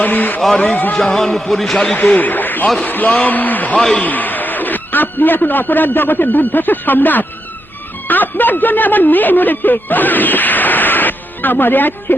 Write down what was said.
আরিফ জাহান পরিচালিত আসলাম ভাই। আপনি এখন অপরাধ জগতের দুর্ধর্ষ সম্রাট। আপনার জন্য আমার মেয়ে মরেছে। আমার এক ছেলে।